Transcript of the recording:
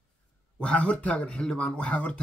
Waxaa hortaagan xildhibaan, waxaa hortaagan.